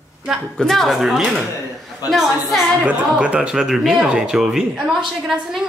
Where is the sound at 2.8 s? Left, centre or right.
Centre.